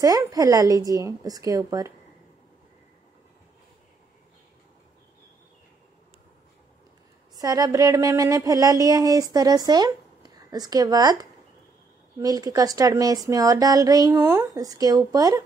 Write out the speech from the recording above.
से फैला लीजिए उसके ऊपर। सारा ब्रेड में मैंने फैला लिया है इस तरह से। उसके बाद मिल्क कस्टर्ड मैं इसमें और डाल रही हूँ इसके ऊपर।